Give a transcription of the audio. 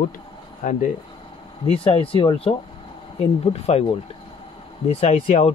And this IC also input 5 volt. This IC.